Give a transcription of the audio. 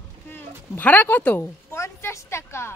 ভাড়া কত? 50 টাকা।